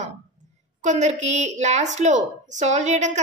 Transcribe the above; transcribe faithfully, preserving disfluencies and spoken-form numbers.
కొందరికి లాస్ట్లో సాల్వ్ చేయడం.